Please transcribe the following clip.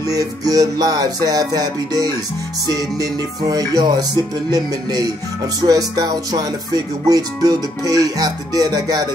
Live good lives, have happy days. Sitting in the front yard, sipping lemonade. I'm stressed out trying to figure which bill to pay. After that, I gotta